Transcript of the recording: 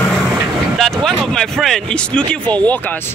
That one of my friend is looking for workers.